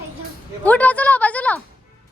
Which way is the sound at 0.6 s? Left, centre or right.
Centre.